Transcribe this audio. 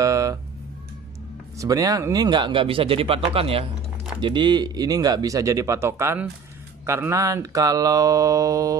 Sebenarnya ini nggak bisa jadi patokan ya. Jadi ini nggak bisa jadi patokan karena kalau